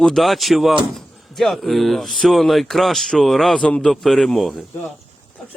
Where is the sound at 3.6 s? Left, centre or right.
Centre.